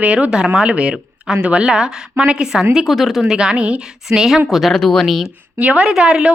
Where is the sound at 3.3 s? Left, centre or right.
Centre.